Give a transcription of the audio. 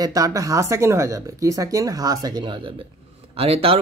তাটা হা সাকিন হয়ে যাবে। কি সাকিন? হা সাকিন হয়ে যাবে। আর এই তার।